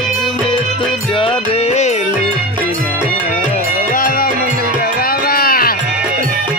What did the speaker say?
में तू डरे। वाह वाह मंगल, वाह वाह।